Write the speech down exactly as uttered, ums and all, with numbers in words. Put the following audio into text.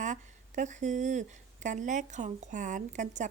ก็คือการแลกของขวัญการจับ